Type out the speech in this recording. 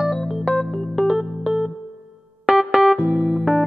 (no speech)